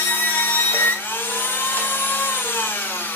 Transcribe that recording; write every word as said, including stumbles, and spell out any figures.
(no speech)